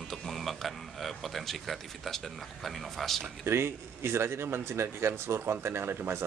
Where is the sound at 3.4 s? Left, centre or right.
Right.